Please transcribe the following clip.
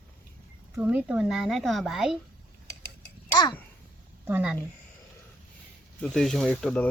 তুমি, তোমার নানা, তোমার ভাই, তোমার নানি। তো এই সময় একটা।